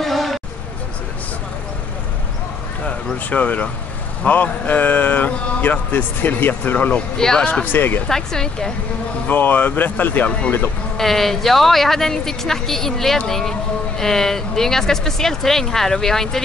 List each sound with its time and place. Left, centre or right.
0.0 s a sound: centre
3.3 s speech: left
6.9 s a woman's voice: centre
7.6 s speech: left
8.1 s a woman's voice: centre
9.3 s speech: left
11.0 s a woman's voice: centre